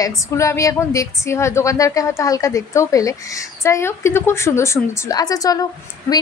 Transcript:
ব্যাগসগুলো আমি এখন দেখছি, হয় দোকানদারকে হয়তো হালকা দেখতেও পেলে, যাই হোক, কিন্তু খুব সুন্দর সুন্দর ছিল। আচ্ছা চলো।